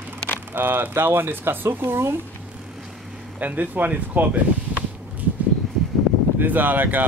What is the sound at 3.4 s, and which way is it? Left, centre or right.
Speech, right.